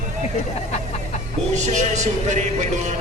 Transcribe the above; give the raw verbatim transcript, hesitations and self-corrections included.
भूषण शिवतरे पैलवान.